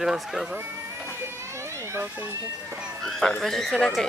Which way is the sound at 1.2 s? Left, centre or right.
Right.